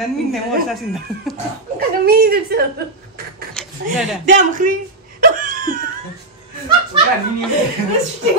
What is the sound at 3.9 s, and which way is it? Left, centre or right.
Speech, centre.